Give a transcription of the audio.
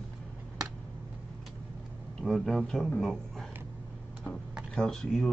Downtown? No. Kelce Eagles.